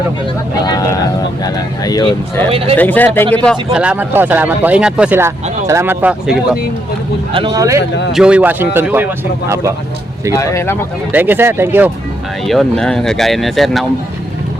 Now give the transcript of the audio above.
Ah, wag na lang. Ayun, sir. Thank you, sir. Thank you po. Salamat po. Salamat po. Ingat po sila. Salamat po. Sige po. Ano nga ulit? Joey Washington po. Apo. Sige po. Salamat. Thank you, sir. Thank you. Ayun, na kagaya na sir. Na.